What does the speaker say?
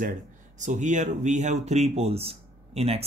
So here we have three poles in